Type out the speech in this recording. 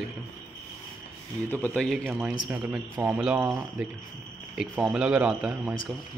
ये तो पता ही है कि अमाइंस में अगर मैं फार्मूला देख, एक फार्मूला अगर आता है अमाइंस का।